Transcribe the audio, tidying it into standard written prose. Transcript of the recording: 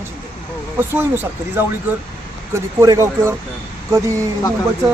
शिंदे. पण सोयीनुसार कधी जावळीकर, कधी कोरेगावकर, कधी मुंबईचं.